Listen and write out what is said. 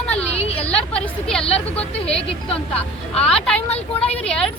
ಅಲ್ಲಿ ಎಲ್ಲರ ಪರಿಸ್ಥಿತಿ ಎಲ್ಲರಿಗೂ ಗೊತ್ತು ಹೇಗಿತ್ತು ಅಂತ. ಆ ಟೈಮಲ್ಲಿ ಕೂಡ ಇವ್ರು ಎರಡು.